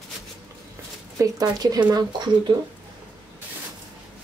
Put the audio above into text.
Beklerken hemen kurudu.